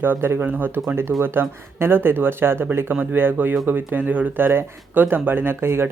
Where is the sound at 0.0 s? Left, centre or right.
Right.